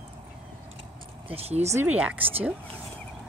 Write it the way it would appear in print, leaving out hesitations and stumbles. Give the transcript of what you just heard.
That he usually reacts to.